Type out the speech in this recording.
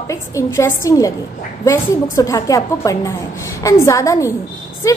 Topics interesting लगे वैसी books उठा के आपको पढ़ना है। एंड ज़्यादा नहीं, सिर्फ।